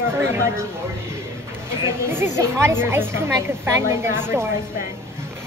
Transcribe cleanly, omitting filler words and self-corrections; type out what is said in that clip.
This is the hottest ice cream I could find in the store.